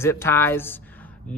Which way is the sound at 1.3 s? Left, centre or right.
Centre.